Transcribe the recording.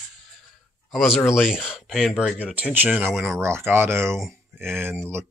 I wasn't really paying very good attention. I went on RockAuto and looked